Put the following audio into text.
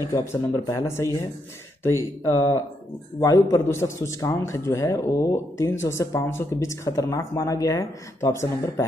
कि option number पहला सही है। तो वायु प्रदूषक सूचकांक जो है वो 300 से 500 के बीच खतरनाक माना गया है, तो ऑप्शन नंबर पहला।